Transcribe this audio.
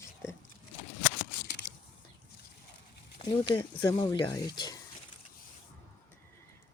Бачите? Люди замовляють.